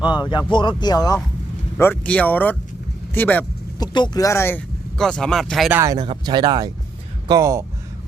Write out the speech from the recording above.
อย่างพวกรถเกี่ยวเนาะ รถเกี่ยวรถ ที่แบบตุกๆหรืออะไรก็สามารถใช้ได้นะครับใช้ได้ ก็